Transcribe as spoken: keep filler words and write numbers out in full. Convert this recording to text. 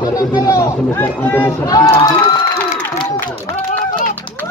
Ibinaba si Mister Anthony.